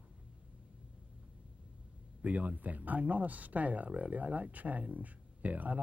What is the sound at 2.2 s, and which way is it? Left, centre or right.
Speech, right.